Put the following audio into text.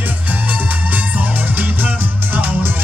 โสดที่เธอเอา